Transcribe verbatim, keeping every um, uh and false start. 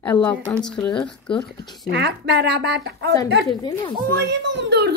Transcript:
əlli altıdan çıxırıq qırx ikisini. Beraber. Sən bitirdin hamısını? Ayın on dördü.